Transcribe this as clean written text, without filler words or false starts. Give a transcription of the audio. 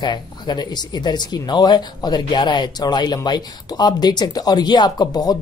है। अगर इधर इसकी 9 है और इधर 11 है चौड़ाई लंबाई, तो आप देख सकते हो। और ये आपका बहुत